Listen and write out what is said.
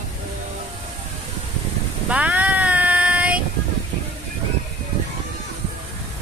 Bye!